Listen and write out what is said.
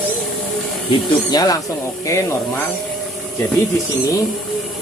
Hidupnya langsung oke, normal. Jadi di sini.